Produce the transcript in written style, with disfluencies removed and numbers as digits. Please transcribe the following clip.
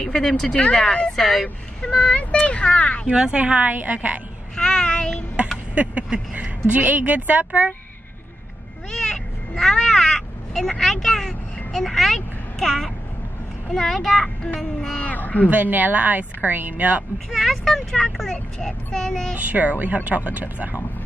For them to do that, so. Come on, say hi. You want to say hi? Okay. Hi. Did you eat good supper? And I got vanilla. Vanilla ice cream, yep. Can I have some chocolate chips in it? Sure, we have chocolate chips at home.